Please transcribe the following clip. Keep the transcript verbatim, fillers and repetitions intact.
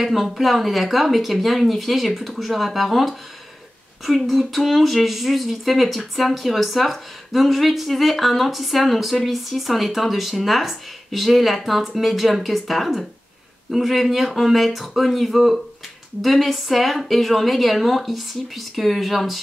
Complètement plat, on est d'accord, mais qui est bien unifié. J'ai plus de rougeur apparente, plus de boutons, j'ai juste vite fait mes petites cernes qui ressortent. Donc je vais utiliser un anti-cerne, donc celui-ci c'en est un de chez NARS. J'ai la teinte Medium Custard. Donc je vais venir en mettre au niveau de mes cernes et j'en mets également ici puisque j'ai un petit